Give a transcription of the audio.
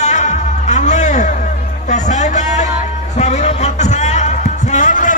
ଆନଲେ ତ ସେଇଟା ସ୍ୱାଭିମାନ।